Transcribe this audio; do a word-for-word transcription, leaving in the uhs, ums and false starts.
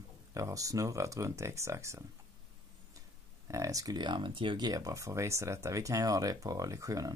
Då har snurrat runt x-axeln. Jag skulle ju använt GeoGebra för att visa detta. Vi kan göra det på lektionen.